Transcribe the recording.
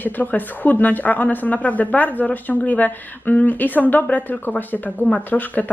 Się trochę schudnąć, a one są naprawdę bardzo rozciągliwe i są dobre, tylko właśnie ta guma troszkę.